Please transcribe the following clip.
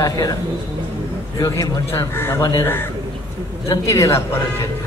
राखेर जोखिम हुन्छ नभनेर जति बेला पर्यो।